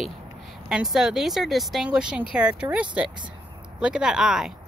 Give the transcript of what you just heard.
And so these are distinguishing characteristics. Look at that eye.